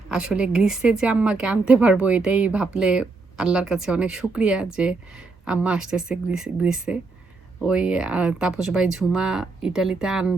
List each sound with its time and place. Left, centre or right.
0.1 s speech: centre